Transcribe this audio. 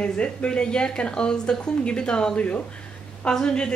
Lezzet. Böyle yerken ağızda kum gibi dağılıyor. Az önce